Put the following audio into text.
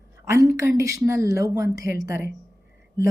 Unconditional love ಅಂತ ಹೇಳ್ತಾರೆ.